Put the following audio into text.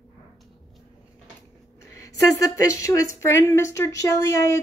Says the fish to his friend, Mr. Jelly, I